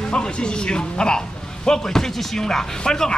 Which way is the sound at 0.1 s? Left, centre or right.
Left.